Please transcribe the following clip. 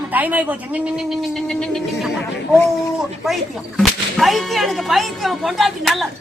Time ஆகி போச்சு. ஓ, பைத்தியம் பைத்தியம், எனக்கு பைத்தியம். பொண்டாட்டி நல்லா.